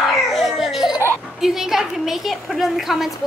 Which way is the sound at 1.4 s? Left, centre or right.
Centre.